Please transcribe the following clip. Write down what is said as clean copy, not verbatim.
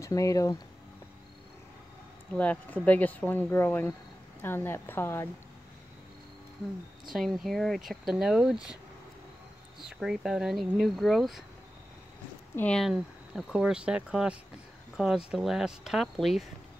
Tomato left, the biggest one growing on that pod. Same here, I check the nodes, scrape out any new growth, and of course that caused the last top leaf.